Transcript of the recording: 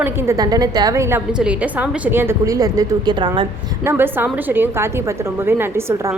உனக்கு இந்த தண்டனை தேவையில்லை அப்படின்னு சொல்லிட்டு சாமுண்டீஸ்வரியை அந்த குழியிலேருந்து தூக்கிடுறாங்க. நம்ம சாமுண்டீஸ்வரியும் கார்த்தியை பார்த்து ரொம்பவே நன்றி சொல்கிறாங்க.